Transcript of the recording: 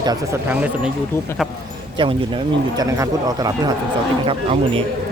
จากสดๆทางไลฟ์สดใน YouTube นะครับแจ้งวันหยุดนะมีหยุดจันทร์อังคารพุธออกตลาดพฤหัสศุกร์เสาร์อาทิตย์นะครับเอามือนี้